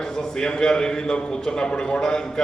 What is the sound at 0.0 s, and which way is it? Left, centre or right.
A man's voice, centre.